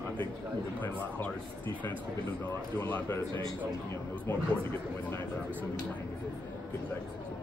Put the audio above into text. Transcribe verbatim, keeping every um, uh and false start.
I think we've been playing a lot harder defense. We've been doing a lot, doing a lot better things, and you know, it was more important to get the win tonight. But obviously, we wanted to get, get back.